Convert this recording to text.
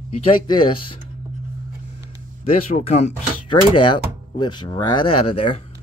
You take this, this will come straight out, lifts right out of there.